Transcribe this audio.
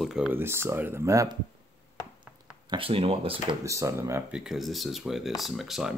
Look over this side of the map. Actually, you know what? Let's look over this side of the map because this is where there's some excitement.